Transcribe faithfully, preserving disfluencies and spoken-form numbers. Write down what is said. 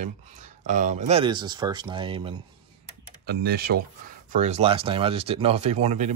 Him. Um, and that is his first name and initial for his last name. I just didn't know if he wanted me to.